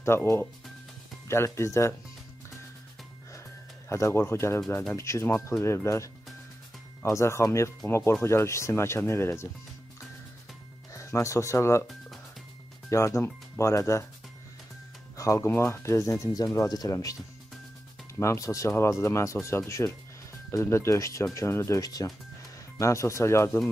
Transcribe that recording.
Da o gəlib bizdə hədə qorxu gəliblər, 200 manat pul veriblər. Azər Xamiyev buna qorxu gəlib ki, sizi məhkəməyə verəcəm. Mən sosial yardım barədə xalqıma, prezidentimizə müraciət eləmişdim. Mənim sosial hal-hazırda mənə sosial düşür. Özüm də döyüşçüyəm, könüllü döyüşçüyəm. Mənim sosial yardım.